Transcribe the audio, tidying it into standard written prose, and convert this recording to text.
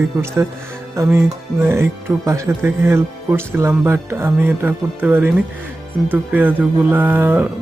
করছে। আমি একটু পাশে থেকে হেল্প করছিলাম, বাট আমি এটা করতে পারিনি। কিন্তু পেঁয়াজুগুলা।